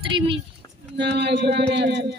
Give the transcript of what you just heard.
3 minutes. Na brother.